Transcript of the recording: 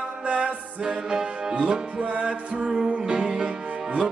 Lesson. Look right through me. Look.